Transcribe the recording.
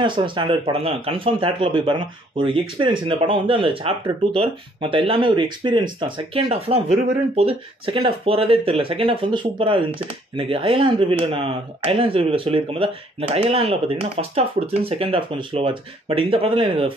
Standard படம் தான். Confirm தேட்டரில் போய் பாருங்க, ஒரு எக்ஸ்பீரியன்ஸ். இந்த படம் வந்து அந்த சாப்டர் 2 தவிர மற்ற எல்லாமே ஒரு எக்ஸ்பீரியன்ஸ் தான். செகண்ட் ஹாஃப்லாம் விறுவிறுன்னு போது, செகண்ட் ஹாஃப் போகிறதே தெரியல. செகண்ட் ஹாஃப் வந்து சூப்பராக இருந்துச்சு. எனக்கு அயலான் ரிவ்யூவில், நான் அயலான் ரிவ்யூவில் சொல்லியிருக்கும் போது எனக்கு அயலானில் பார்த்தீங்கன்னா ஃபஸ்ட் ஹாஃப் பிடிச்சது, செகண்ட் ஹாஃப் கொஞ்சம் ஸ்லோவாச்சு. பட் இந்த படத்தில் எனக்கு